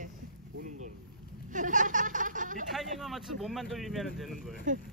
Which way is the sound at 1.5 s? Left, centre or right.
Right.